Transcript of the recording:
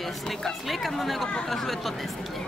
Slika slikama, nego pokazuje to desetljeće.